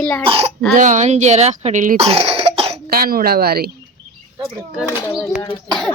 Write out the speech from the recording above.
જો અંજે રાખડી લીધી કાનુડા વાળી.